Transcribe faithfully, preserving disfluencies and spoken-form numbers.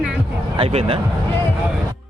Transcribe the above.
అయిపోయిందా?